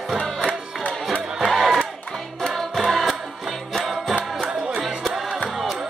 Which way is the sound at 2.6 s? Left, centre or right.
Centre.